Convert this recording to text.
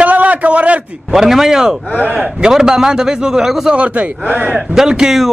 Labaa ka wareerti. War nimanyahow, gabar baa maanta Facebook waxay ku soo qortay dalkaygu.